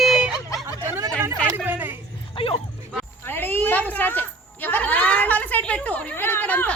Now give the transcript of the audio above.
బాబు start చేయి. ఎవరు వాళ్ళ సైడ్ పెట్టు. ఇక్కడ ఇక్కడ అంతా.